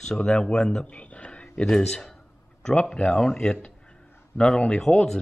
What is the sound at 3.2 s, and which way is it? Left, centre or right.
Speech, centre.